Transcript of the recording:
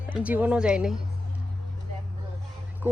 জীবনও যায়নি।